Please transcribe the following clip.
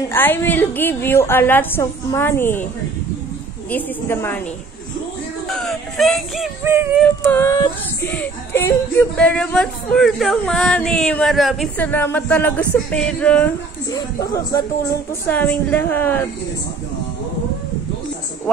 And I will give you a lot of money. This is the money. Thank you very much. Thank you very much for the money. Maraming salamat talaga sa pera. Makakatulong to sa aming lahat.